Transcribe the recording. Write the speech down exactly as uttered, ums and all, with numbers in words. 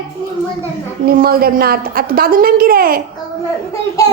নির্মল দেবনাথ। আর তোর দাদুর নাম কি রে?